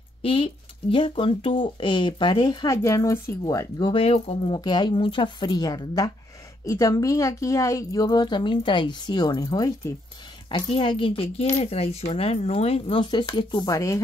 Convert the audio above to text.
Y ya con tu pareja ya no es igual. Yo veo como que hay mucha frialdad. Y también aquí hay, yo veo también traiciones, ¿oíste? Aquí alguien te quiere traicionar, no sé si es tu pareja.